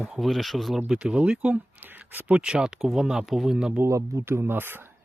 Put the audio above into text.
Вирішив зробити велику. Спочатку вона повинна була бути в нас.